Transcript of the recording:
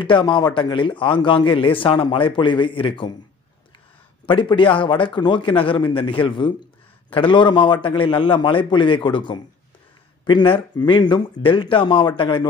Delta மாவட்டங்களில் ஆங்காங்கே லேசான மழைப்பொழிவு இருக்கும். படிப்படியாக வடக்கு நோக்கி நகரும் இந்த நிகழ்வு கடலோர மாவட்டங்களில் நல்ல மழைப்பொழிவை கொடுக்கும். பின்னர் மீண்டும் டெல்டா மாவட்டங்களை.